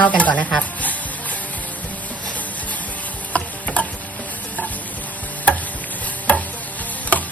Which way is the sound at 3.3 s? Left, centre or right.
Left.